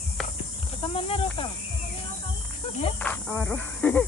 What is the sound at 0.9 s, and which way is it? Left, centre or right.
Speech, centre.